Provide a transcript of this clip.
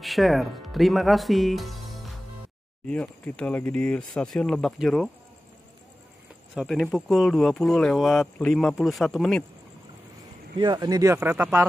Share. Terima kasih. Yuk, kita lagi di stasiun Lebak Jero. Saat ini pukul 20 lewat 51 menit. Ya, ini dia kereta.